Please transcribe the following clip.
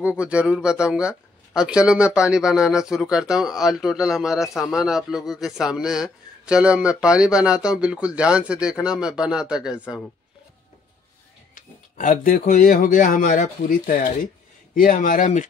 लोगों को ज़रूर बताऊंगा। अब चलो मैं पानी बनाना शुरू करता हूँ। ऑल टोटल हमारा सामान आप लोगों के सामने है। चलो अब मैं पानी बनाता हूँ, बिल्कुल ध्यान से देखना मैं बनाता कैसा हूँ। अब देखो ये हो गया हमारा पूरी तैयारी। ये हमारा मिट्टी।